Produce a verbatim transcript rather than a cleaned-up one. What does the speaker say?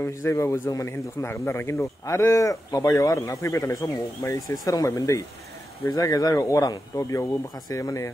मोनसे जायोबाबो जों माने हेन्देल खालामनो हागोन आरो। खिन्थु आरो माबायाव आरोना फैबाय थानाय समाव माने एसे सोरांबायमोन दै। बे जायगाया जाबाय अरां। थ' बेयावबो माखासे माने।